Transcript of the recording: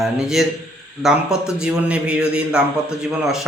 নিজের দাম্পত্য জীবন নিয়ে ভিডিও দিন, দাম্পত্য জীবন।